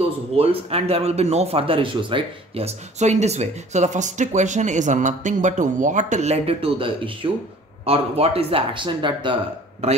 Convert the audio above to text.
Those holes and there will be no further issues, right? Yes. So in this way, so the first question is nothing but what led to the issue or what is the action that the driver